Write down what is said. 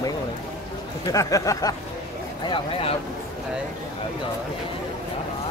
Miếng luôn đi. Thấy không, thấy không? Đấy, rồi.